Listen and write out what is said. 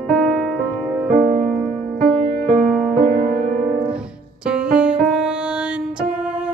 Do you wonder?